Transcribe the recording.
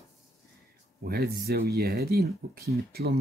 وهاد الزاوية هادي كيمثلوا.